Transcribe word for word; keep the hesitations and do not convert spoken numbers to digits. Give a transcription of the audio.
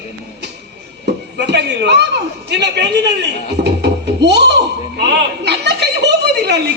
ಗೊತ್ತಾಗ್ಲಿಲ್ವಾ? ನಿನ್ನ ಬೆನ್ನಿನಲ್ಲಿ. ಓ. ಹಾ. ನನ್ನ ಕೈ ಹೋಗುದಿಲ್ಲ.